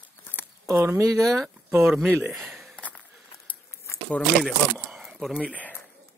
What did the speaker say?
Hormiga por miles. Por miles, vamos, por miles.